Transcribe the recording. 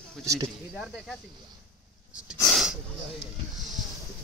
कुछ नहीं चाहिए। इधर देखा।